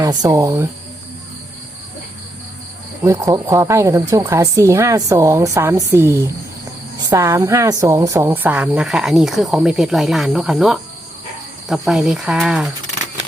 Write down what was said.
2 อุ๊ยขออภัยกับท่านผู้ชมค่ะ 45234 35223 นะคะ อันนี้คือของแม่เพชรร้อยล้านเนาะค่ะเนาะ ต่อไปเลยค่ะ